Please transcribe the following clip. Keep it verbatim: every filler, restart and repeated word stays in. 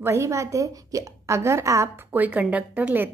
वही बात है कि अगर आप कोई कंडक्टर लेते।